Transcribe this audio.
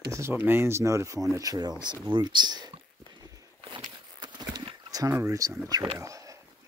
This is what Maine's noted for on the trails, roots. A ton of roots on the trail.